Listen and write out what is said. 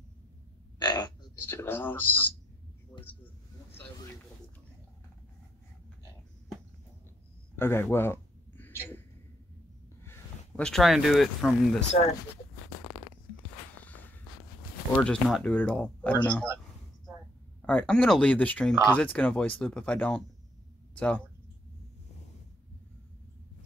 Okay, let's do this. Okay, well, let's try and do it from this phone. Or just not do it at all. I don't know. Alright, I'm gonna leave the stream because it's gonna voice loop if I don't. So.